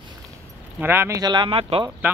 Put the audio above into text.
Maraming salamat po.